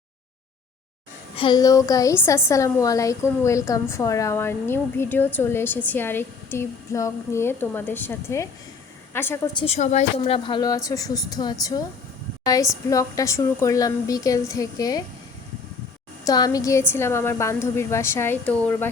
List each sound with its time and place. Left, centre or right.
1.4 s a woman's voice: centre
9.6 s a woman's voice: left
12.9 s a woman's voice: centre
16.2 s a woman's voice: centre